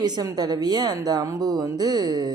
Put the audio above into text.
விஷம் தடவிய அந்த அம்பு வந்து.